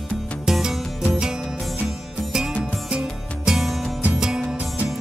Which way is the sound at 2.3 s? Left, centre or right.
Centre.